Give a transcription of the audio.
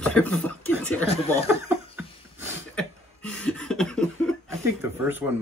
They're fucking terrible. I think the first one